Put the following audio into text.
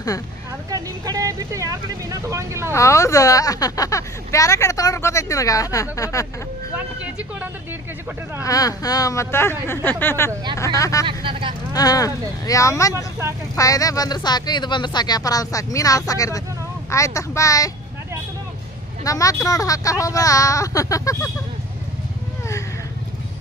ಅದಕ್ಕ ನಿಮ್ ಕಡೆ ಬಿಟ್ಟು ಯಾರ ಕಡೆ ಮೀನಾ ತಗೊಳಂಗಿಲ್ಲ. ಹೌದು, ಬೇರೆ ಕಡೆ ತಗೊಂಡ್ರೆ ಗೊತ್ತೈತಿ ನಿನಗ. 1 ಕೆಜಿ ಕೊಡ ಅಂದ್ರೆ 1.5 ಕೆಜಿ ಕೊಟ್ಟಿದ. ಮತ್ತ ಅಮ್ಮ ಫಾಯ್ದೆ ಬಂದ್ರೆ ಸಾಕು, ಇದು ಬಂದ್ರೆ ಸಾಕು, ವ್ಯಾಪಾರ ಆದ್ರೆ ಸಾಕು, ಮೀನು ಆದ್ರೆ ಸಾಕು ಇರ್ತದೆ. ಆಯ್ತಾ, ಬಾಯ್. ನಮ್ಮ ಅಕ್ಕ ನೋಡು, ಅಕ್ಕ ಹೋಗ್ಬಾ.